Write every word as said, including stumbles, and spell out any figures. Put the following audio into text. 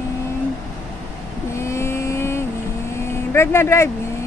Drive na, drive.